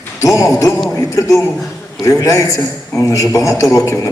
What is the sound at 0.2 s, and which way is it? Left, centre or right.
A man's voice, left.